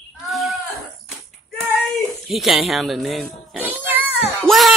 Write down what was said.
He can't handle nothing. What?